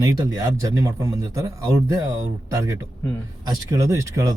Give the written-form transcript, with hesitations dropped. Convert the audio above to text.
ನೈಟಲ್ಲಿ ಯಾರು ಜರ್ನಿ ಮಾಡ್ಕೊಂಡು ಬಂದಿರ್ತಾರೆ ಅವ್ರದ್ದೇ ಅವ್ರ ಟಾರ್ಗೆಟು. ಅಷ್ಟು ಕೇಳೋದು, ಇಷ್ಟು ಕೇಳೋದು.